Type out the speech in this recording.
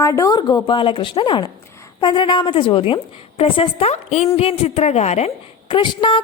അടൂർ ഗോപാലകൃഷ്ണനാണ്. 12-ാമത്തെ ചോദ്യം, പ്രശസ്ത ഇന്ത്യൻ ചിത്രകാരൻ കൃഷ്ണ